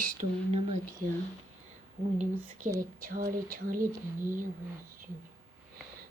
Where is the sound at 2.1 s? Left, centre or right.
Right.